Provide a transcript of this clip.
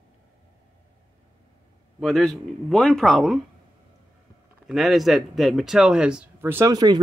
Well, there's one problem, and that is that Mattel has, for some strange